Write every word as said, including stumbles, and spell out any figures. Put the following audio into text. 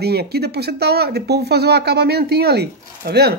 Aqui, depois você dá uma, depois eu vou fazer um acabamentinho ali, tá vendo?